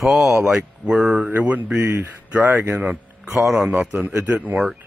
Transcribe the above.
Tall, like where it wouldn't be dragging or caught on nothing. It didn't work.